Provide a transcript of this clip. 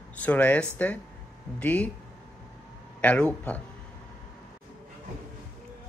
Suroeste de Europa.